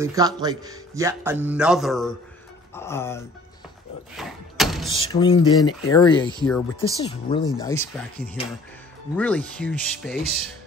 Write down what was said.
They've got like yet another screened in area here, but this is really nice back in here. Really huge space.